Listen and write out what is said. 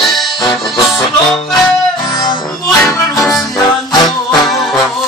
Su nombre voy pronunciando.